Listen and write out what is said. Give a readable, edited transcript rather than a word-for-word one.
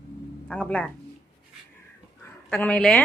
தங்கப்பிள்ள, தங்கமயிலே.